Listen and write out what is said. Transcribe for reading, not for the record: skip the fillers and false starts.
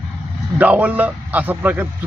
डावललं असा प्रकार.